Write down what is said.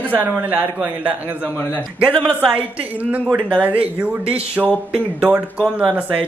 സാധനമാണെങ്കിലും ആർക്കും വാങ്ങില്ല, അങ്ങനത്തെ സംഭവമാണല്ലേ ഗൈസ്. നമ്മളെ സൈറ്റ് ഇന്നും കൂടി ഉണ്ട്. അതായത് udshopping.com എന്ന് പറഞ്ഞ സൈറ്റ്.